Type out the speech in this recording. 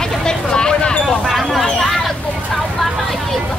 ទិញបន្លែចា បានហើយ។